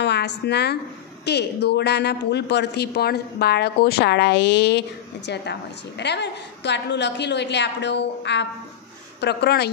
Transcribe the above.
વાંસના કે દોરડાના પુલ પરથી પણ બાળકો શાળાએ જતા હોય છે, બરાબર? તો આટલું લખી લો એટલે આપણો આ પ્રકરણ.